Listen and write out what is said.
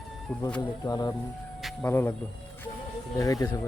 Football খেললে একটু আরাম ভালো লাগবে, দেখাইতেছে।